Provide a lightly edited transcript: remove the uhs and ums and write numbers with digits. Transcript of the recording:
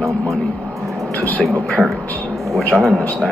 Out money to single parents, which I understand.